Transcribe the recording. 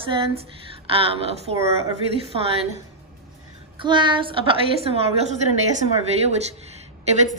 For a really fun class about ASMR. We also did an ASMR video, which if it's